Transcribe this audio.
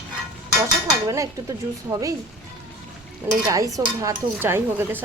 কষা থাকবে না, একটু তো জুস হবেই, মানে রাইস হোক ভাত হোক যাই হোক এদের।